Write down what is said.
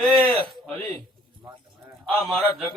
એ હરી, આ મારા જગ.